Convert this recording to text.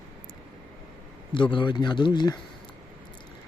Доброго дня, друзі.